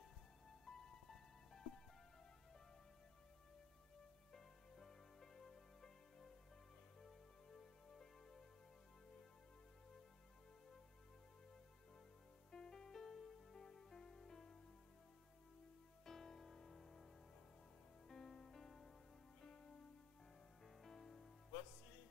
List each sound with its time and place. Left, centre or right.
0.5 s music: centre
4.3 s music: centre
12.4 s music: centre
16.1 s music: centre